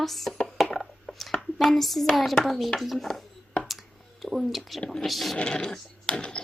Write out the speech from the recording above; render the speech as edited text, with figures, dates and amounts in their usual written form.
Ben de size araba vereyim. Oyuncak araba var.